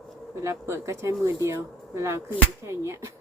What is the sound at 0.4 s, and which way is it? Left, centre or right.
A woman's voice, right.